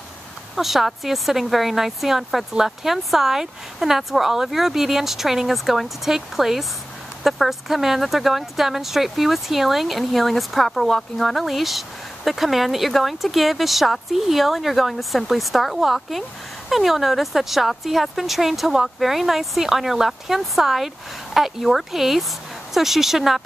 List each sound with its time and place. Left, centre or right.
0.6 s speech: centre